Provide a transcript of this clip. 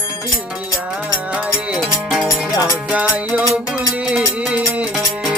Dil diyare no zaiyo buli.